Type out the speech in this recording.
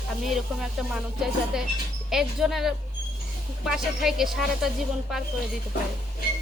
আমি এরকম একটা মানুষ চাই যাতে একজনের পাশে থেকে সারাটা জীবন পার করে দিতে পারে।